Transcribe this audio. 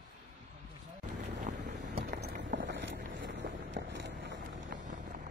(no speech)